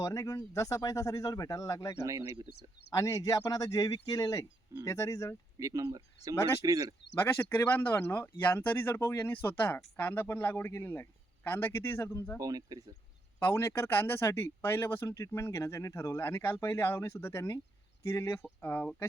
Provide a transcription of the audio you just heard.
फवारणी घेऊन जसा पाहिजे तसा रिझल्ट भेटायला लागलाय का? नाही, नाही भेटत सर. आणि जे आपण आता जैविक केलेलं आहे त्याचा रिझल्ट? एक नंबर, 100% रिझल्ट. बघा शेतकरी बांधवांनो, यांचा रिझल्ट पाहून यांनी स्वतः कांदा पण लागवड केलेला आहे. कांदा किती आहे सर तुमचा? 0.75 एकर सर. 0.75 एकर कांद्यासाठी पहिल्यापासून ट्रीटमेंट घेण्याचं यांनी ठरवलं आणि काल पहिली आळवणी सुद्धा त्यांनी केलेली आहे.